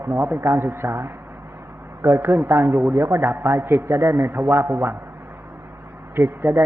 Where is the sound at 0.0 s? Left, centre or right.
Right.